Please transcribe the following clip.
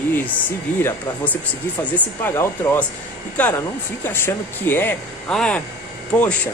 Se vira pra você conseguir fazer se pagar o troço. E, cara, não fica achando que é, ah, poxa.